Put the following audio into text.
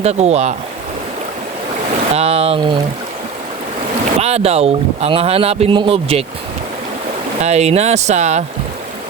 Kakuha, ang paa daw, ang hahanapin mong object ay nasa